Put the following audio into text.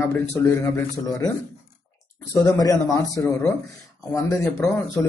அப்படின்னு சொல்லிருங்க அப்படின்னு சொல்லுவாரு. ஸோ அதே மாதிரி அந்த மான்ஸ்டர் வரும். வந்தது அப்புறம் சொல்லி.